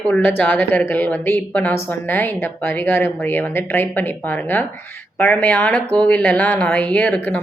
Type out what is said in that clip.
உள்ள ஜாதகர்கள் வந்து இப்போ நான் சொன்ன இந்த பரிகார முறையை வந்து ட்ரை பண்ணி பாருங்கள். பழமையான கோவிலெல்லாம் நிறைய இருக்குது.